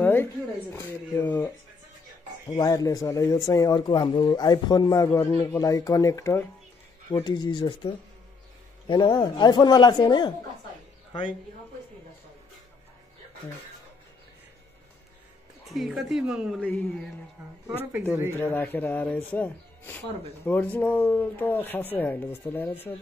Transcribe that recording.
है। यो वायरलेस वाला, यो चाहिँ अर्को हाम्रो आइफोनमा गर्नुको लागि कनेक्टर ओटिजी जस्तो हैन, आइफोनमा लाग्छ हैन यो? कति महँगो भित्र राखेर आएछ। ओरिजिनल त खासै होइन जस्तो लागेको छ।